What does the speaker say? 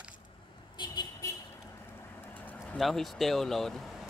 Now he stay alone.